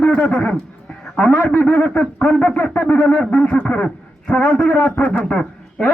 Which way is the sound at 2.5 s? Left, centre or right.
Left.